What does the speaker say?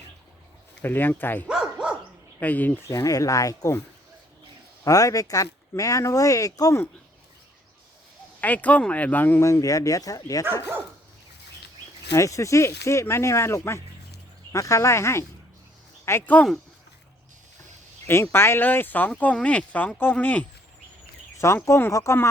ไปเลี้ยงไก่ ได้ยินเสียงไอ้ลายกุ้ง เฮ้ย ไปกัดแมวนะเว้ย ไอ้กุ้ง ไอ้กุ้ง ไอ้บังมึง เดี๋ยว เดี๋ยวเถอะ เดี๋ยวเถอะ ไอ้ซูชิ ชิ มานี่มาลูกมา มาข้าไล่ให้ ไอ้กุ้ง เอ็งไปเลย สองกุ้งนี่ สองกุ้งนี่ สองกุ้งเขาก็มา